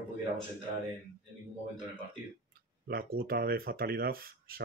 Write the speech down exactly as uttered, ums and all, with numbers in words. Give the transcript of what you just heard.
Pudiéramos entrar en, en ningún momento en el partido. La cuota de fatalidad se